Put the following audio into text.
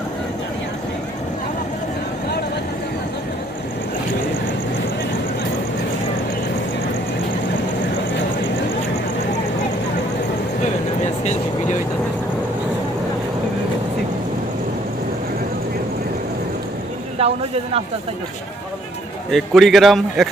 Down হয়ে যেদিন আস্তে আস্তে। এই কুড়িগ্রাম।